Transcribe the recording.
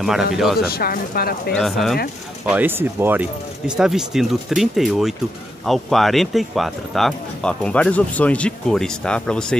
Maravilhosa. Todo charme para a peça, né? Ó, esse body está vestindo 38 ao 44, tá? Ó, com várias opções de cores, tá? Pra você.